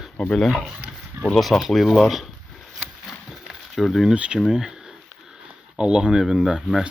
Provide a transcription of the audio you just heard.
O belə burada saxlayırlar. Gördüyünüz kimi Allahın evində.